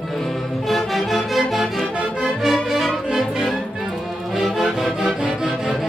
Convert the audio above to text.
(no speech)